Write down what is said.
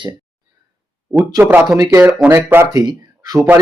উচ্চ প্রাথমিকের অনেক প্রার্থী সুপারিশ।